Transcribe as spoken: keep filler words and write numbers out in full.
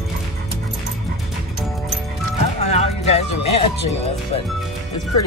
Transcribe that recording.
I don't know how you guys are managing this, but it's pretty.